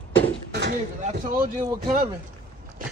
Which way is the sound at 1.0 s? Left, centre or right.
Right.